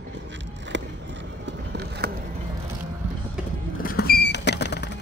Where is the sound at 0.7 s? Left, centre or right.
Right.